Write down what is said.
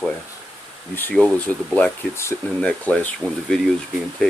Class. You see all those other black kids sitting in that class when the video's being taken.